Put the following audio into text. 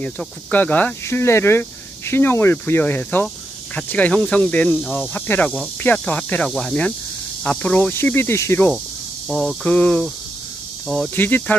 국가가 신뢰를, 신용을 부여해서 가치가 형성된 화폐라고, 피아트 화폐라고 하면 앞으로 CBDC로 디지털.